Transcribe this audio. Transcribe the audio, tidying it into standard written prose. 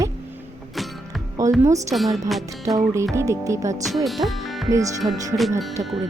Almost আমার ভাতটাও ready, দেখতেই পাচ্ছ এটা বেশ ঝরঝরে ভাতটা করে।